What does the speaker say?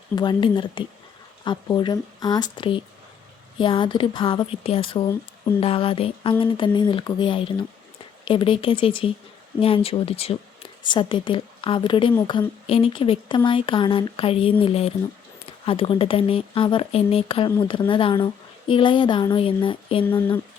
വണ്ടി നിർത്തി. അപ്പോഴും ആ സ്ത്രീ യാതൊരു ഭാവവ്യത്യാസവും ഉണ്ടാകാതെ അങ്ങനെ തന്നെ നിൽക്കുകയായിരുന്നു. എവിടേക്കാ ചേച്ചി? ഞാൻ ചോദിച്ചു. സത്യത്തിൽ അവരുടെ മുഖം എനിക്ക് വ്യക്തമായി കാണാൻ കഴിയുന്നില്ലായിരുന്നു. അതുകൊണ്ട് തന്നെ അവർ എന്നേക്കാൾ മുതിർന്നതാണോ ഇളയതാണോ എന്നൊന്നും.